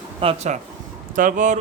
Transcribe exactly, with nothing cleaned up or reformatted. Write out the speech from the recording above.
আচ্ছা, তারপর।